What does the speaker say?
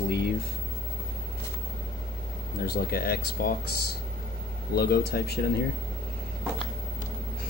Sleeve. There's like a Xbox logo type shit in here.